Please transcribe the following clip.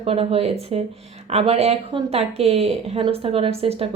করা হয়েছে, আবার এখন তাকে হেনস্থা করার চেষ্টা।